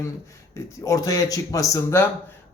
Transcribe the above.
ortaya çıkmasında.